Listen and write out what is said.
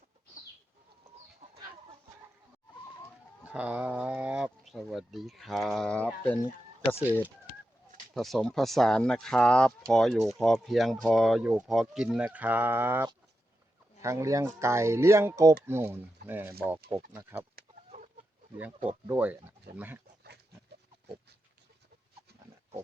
ครับ สวัสดีครับ เป็นเกษตร ผสมผสานนะครับ พออยู่พอเพียงพออยู่พอกินนะครับ ทั้งเลี้ยงไก่เลี้ยงกบนู่นนี่บอกกบนะครับ เลี้ยงกบด้วยนะเห็นไหมฮะ กบ นั่นน่ะกบ